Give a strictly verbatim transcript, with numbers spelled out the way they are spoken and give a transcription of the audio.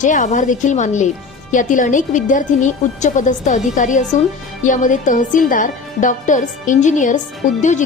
आभार देखील मानले. यातील अनेक विद्यार्थिनी उच्चपदस्थ अधिकारी असून यामध्ये तहसीलदार, डॉक्टर्स, इंजिनियर्स, उद्योजिका.